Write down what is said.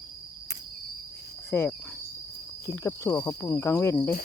แซ่บ กินกับซั่วข้าวปุ้นกลางเว็นเด้